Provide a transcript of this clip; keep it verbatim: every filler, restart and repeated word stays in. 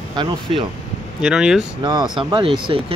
I don't feel. You don't use? No, somebody say.